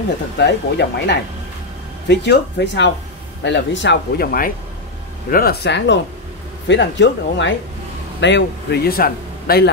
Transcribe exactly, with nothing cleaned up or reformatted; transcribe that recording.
Về thực tế của dòng máy này, phía trước, phía sau, đây là phía sau của dòng máy, rất là sáng luôn. Phía đằng trước của máy Dell Precision, đây là.